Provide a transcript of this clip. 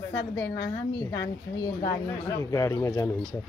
सक्दैन, हामी जान्छौँ यो गाडीमा। गाडीमा जानुहुन्छ।